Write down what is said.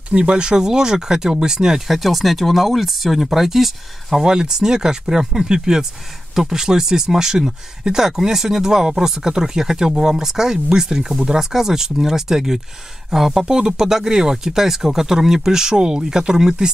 Небольшой вложек хотел бы снять. Хотел снять его на улице сегодня, пройтись, а валит снег аж прям пипец. То пришлось сесть в машину. Итак, у меня сегодня два вопроса, которых я хотел бы вам рассказать. Быстренько буду рассказывать, чтобы не растягивать. По поводу подогрева китайского, который мне пришел и который мы тестировали.